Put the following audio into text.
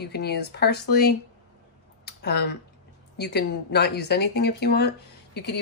You can use parsley. You can not use anything if you want. You could